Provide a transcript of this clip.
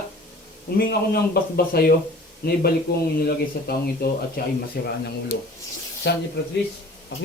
Huminga ako ng basbas sa'yo na ibalik ko ang inilagay sa taong ito at siya ay masiraan ng ulo. San Ipratris, ako.